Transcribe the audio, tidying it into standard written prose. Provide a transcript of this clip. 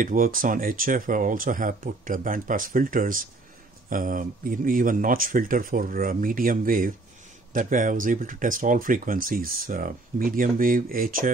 It works on HF. I also have put bandpass filters, even notch filter for medium wave. That way I was able to test all frequencies, medium wave, HF.